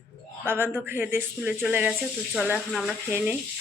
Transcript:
বাবান তো খেয়ে দিয়ে স্কুলে চলে গেছে, তো চলো এখন আমরা খেয়ে নেই।